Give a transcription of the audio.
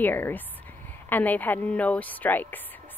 Years, and they've had no strikes.